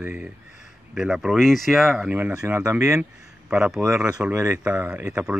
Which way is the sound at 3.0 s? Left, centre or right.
Centre.